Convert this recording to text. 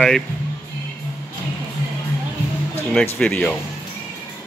To the next video.